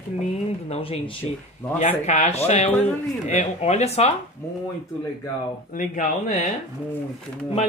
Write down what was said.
Que lindo, não, gente? Nossa, e a caixa é um... Linda. Olha só. Muito legal. Legal, né? Muito, muito. Uma